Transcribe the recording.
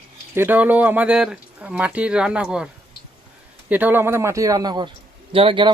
এটা হলো আমাদের মাটির রান্নাঘর। এটা হলো আমাদের মাটির রান্নাঘর। যারা গ্রাম।